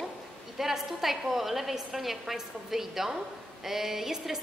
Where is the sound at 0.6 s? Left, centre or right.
Centre.